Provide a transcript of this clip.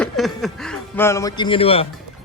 มาเรามากินกันดีกว่า